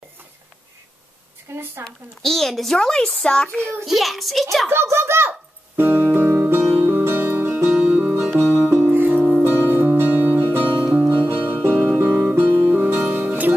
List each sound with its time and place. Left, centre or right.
1.5 s speech: right
1.9 s speech: centre
4.9 s a child's voice: right
5.8 s music: right
7.8 s music: right